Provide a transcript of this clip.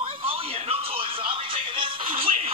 Oh yeah, no toys. So I'll be taking this.